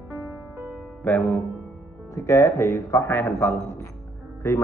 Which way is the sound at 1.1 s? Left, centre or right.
Left.